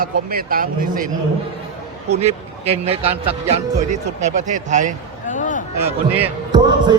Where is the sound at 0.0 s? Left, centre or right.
Right.